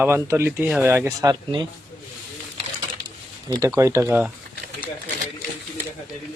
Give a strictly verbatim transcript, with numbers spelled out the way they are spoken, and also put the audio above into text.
সাবান তো নিতেই হবে, আগে সার্ফ নেই। এটা কয় টাকা?